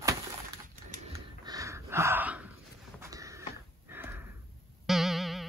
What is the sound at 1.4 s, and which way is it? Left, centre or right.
Gasp, centre.